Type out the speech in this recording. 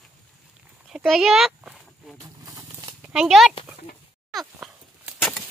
Satu aja, Bang. Lanjut.